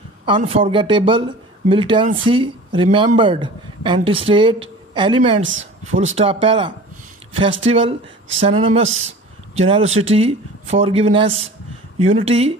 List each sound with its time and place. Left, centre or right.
0.2 s speech: right
5.4 s speech: right
5.9 s speech: right